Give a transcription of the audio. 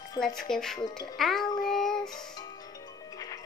Let's give food to Alice.